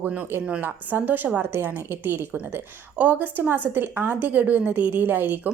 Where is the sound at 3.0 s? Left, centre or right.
Right.